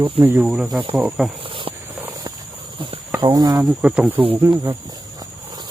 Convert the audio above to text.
รถไม่อยู่แล้วครับ เพราะก็ เขางามก็ต้องสูงนะครับ